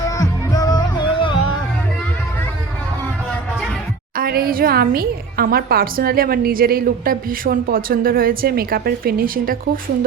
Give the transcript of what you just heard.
আর এই যে আমি, আমার পার্সোনালি আমার নিজের এই লুকটা ভীষণ পছন্দ হয়েছে, মেকআপের ফিনিশিংটা খুব সুন্দর।